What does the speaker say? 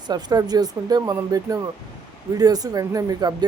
Subscribe చేసుకుంటే మనం పెట్టిన వీడియోస్ వెంటనే మీకు అప్డేట్.